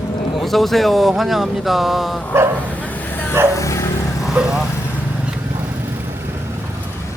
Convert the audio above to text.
어서 오세요. 환영합니다.